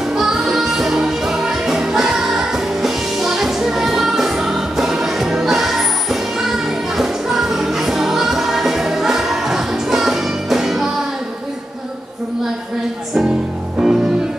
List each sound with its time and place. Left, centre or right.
0.1 s music: centre
13.8 s music: centre